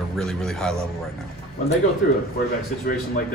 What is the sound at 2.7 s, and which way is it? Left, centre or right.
Speech, left.